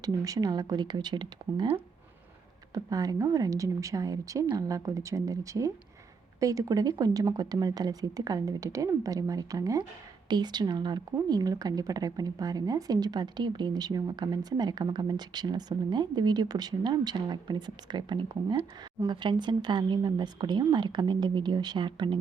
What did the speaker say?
8 நிமிஷம் நல்லா கொதிக்க வச்சு எடுத்துக்கோங்க. இப்போ பாருங்கள், ஒரு 5 நிமிஷம் ஆயிடுச்சு, நல்லா கொதிச்சு வந்துருச்சு. இப்போ இது கூடவே கொஞ்சமாக கொத்தமல்லி தழை சேர்த்து கலந்து விட்டுட்டு நம்ம பரிமாறிக்கலாங்க. டேஸ்ட்டு நல்லாயிருக்கும். நீங்களும் கண்டிப்பாக ட்ரை பண்ணி பாருங்கள். செஞ்சு பார்த்துட்டு எப்படி இருந்துச்சுன்னு உங்கள் கமெண்ட்ஸை மறக்காமல் கமெண்ட் செக்ஷனில் சொல்லுங்கள். இந்த வீடியோ பிடிச்சிருந்தா நம்ம சேனல் லைக் பண்ணி சப்ஸ்கிரைப் பண்ணிக்கோங்க. உங்கள் friends and family members கூடயும் மறக்காமல் இந்த வீடியோ ஷேர் பண்ணுங்கள்.